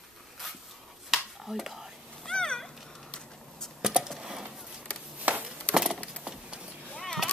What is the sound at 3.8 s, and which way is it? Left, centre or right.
Typing, centre.